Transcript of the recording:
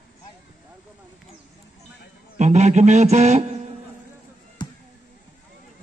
15 की मैच है।